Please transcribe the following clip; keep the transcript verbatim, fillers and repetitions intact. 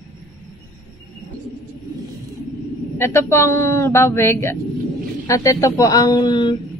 Ito po ang bawig at ito po ang